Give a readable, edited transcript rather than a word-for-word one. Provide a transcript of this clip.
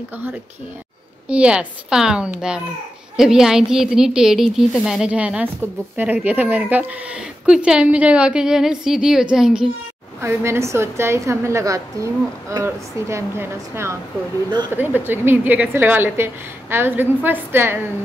कहाँ रखी हैं? Yes, found them. जब ये आई थी इतनी टेढ़ी थी, तो मैंने जो है ना इसको बुक में रख दिया था। मैंने कहा कुछ टाइम में जगह के जो है ना सीधी हो जाएंगी। अभी मैंने सोचा ही था मैं लगाती हूँ और उसी टाइम जो है ना उसने आँख खोली। लोग पता नहीं बच्चों की मेहंदी कैसे लगा लेते हैं। I was looking for.